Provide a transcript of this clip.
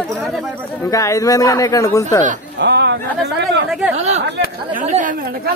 ఇంకా 5 మంది కానీ ఇక్కడ గుంజుతారు.